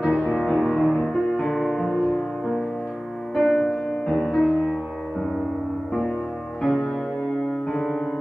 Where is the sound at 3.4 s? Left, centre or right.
Centre.